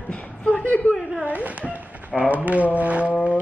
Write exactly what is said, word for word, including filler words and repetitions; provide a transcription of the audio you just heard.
What are you weird, hey? Abla.